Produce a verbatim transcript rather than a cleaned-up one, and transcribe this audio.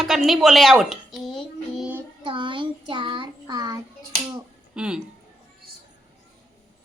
નહીં બોલે, આઉટ. એક, બે, ત્રણ, ચાર, પાંચ, છ. હમ.